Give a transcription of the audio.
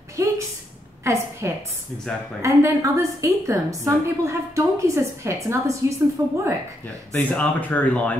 Pigs as pets. Exactly. And then others eat them. Some people have donkeys as pets and others use them for work. Yeah. These arbitrary lines.